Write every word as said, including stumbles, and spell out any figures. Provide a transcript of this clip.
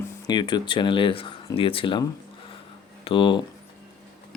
YouTube চ্যানেলে দিয়েছিলাম। তো।